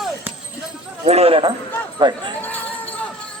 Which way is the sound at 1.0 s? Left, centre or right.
Right.